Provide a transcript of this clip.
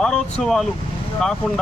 వారోత్సవాలు కాకుండా.